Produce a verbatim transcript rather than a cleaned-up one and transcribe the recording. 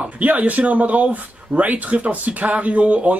Ja, hier steht nochmal drauf, Raid trifft auf Sicario und